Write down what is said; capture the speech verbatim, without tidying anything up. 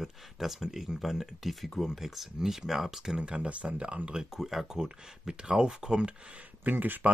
Dass man irgendwann die Figurenpacks nicht mehr abscannen kann, dass dann der andere Q R-Code mit drauf kommt. Bin gespannt.